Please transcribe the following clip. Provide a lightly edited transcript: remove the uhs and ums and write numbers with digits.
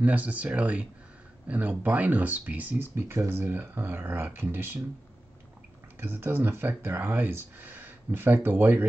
Necessarily an albino species because it, or a condition, because it doesn't affect their eyes. In fact, the white